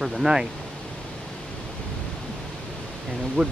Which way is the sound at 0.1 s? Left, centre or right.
Centre.